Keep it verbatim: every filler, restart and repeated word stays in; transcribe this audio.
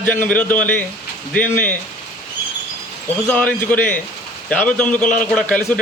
రాజ్యాంగం విరుద్ధమని దీన్ని ఉపసంహరించుకుని యాభై తొమ్మిది కులాలు కూడా కలిసి.